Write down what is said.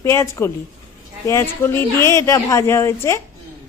পেঁয়াজ কলি দিয়ে এটা ভাজা হয়েছে।